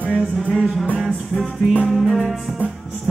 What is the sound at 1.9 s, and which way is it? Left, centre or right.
Music, centre.